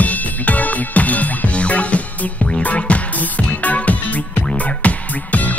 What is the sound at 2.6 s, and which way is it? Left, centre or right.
Music, left.